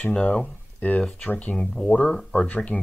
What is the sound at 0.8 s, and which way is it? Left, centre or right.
Speech, left.